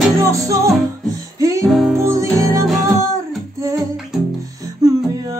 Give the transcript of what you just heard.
Trozo y pudiera amarte, mi